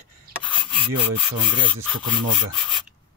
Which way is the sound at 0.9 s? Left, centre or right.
Right.